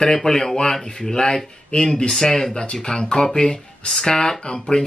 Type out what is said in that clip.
Triple in one if you like, in the sense that you can copy, scan and print.